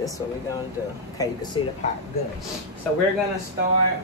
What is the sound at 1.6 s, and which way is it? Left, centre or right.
Speech, centre.